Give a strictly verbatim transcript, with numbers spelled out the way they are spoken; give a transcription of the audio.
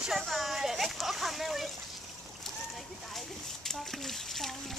Prøv at komme med ud. Det er rigtig dejligt.